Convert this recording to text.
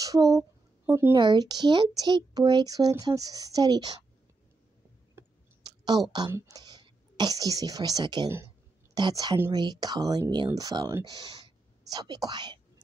Nerd can't take breaks when it comes to study. Oh, excuse me for a second. That's Henry calling me on the phone. So be quiet.